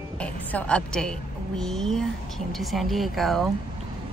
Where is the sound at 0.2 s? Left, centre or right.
Centre.